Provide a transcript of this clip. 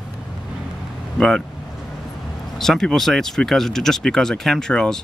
But some people say it's just because of chemtrails.